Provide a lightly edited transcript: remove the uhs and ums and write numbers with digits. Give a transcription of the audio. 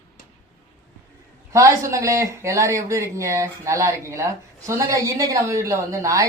Hi சொந்தங்களே, எல்லாரும் எப்படி இருக்கீங்க? நல்லா இருக்கீங்களா? சொந்தங்களே, இன்னைக்கு நம்ம வீட்டில் வந்து.